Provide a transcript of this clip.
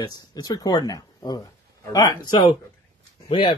It's recording now. Okay. All right, so we have.